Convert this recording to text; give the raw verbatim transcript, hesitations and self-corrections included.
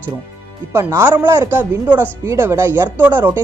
இப்போ நார்மலாக இருக்க விண்டோட ஸ்பீடை விட எர்த்தோட ரொட்டேஷன்.